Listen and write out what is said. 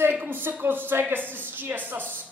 Sei como você consegue assistir essas